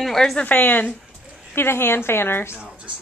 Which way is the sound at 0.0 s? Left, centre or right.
Centre.